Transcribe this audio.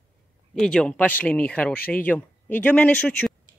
Идем, пошли, мій хороший, идем. Идем, я не шучу.